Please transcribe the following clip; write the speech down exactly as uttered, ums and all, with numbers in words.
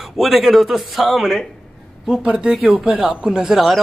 वो देखें दोस्तों सामने वो पर्दे के ऊपर आपको नजर आ रहा।